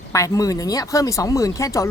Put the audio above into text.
80,000 อย่างเงี้ยเพิ่มอีก 20,000 แค่เจาะ